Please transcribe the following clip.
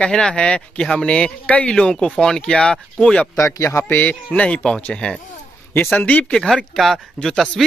कहना है कि हमने कई लोगों को फ़ोन किया, कोई अब तक यहाँ पे नहीं पहुँचे हैं। ये संदीप के घर का जो तस्वीर।